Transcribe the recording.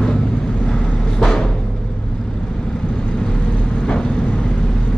(no speech)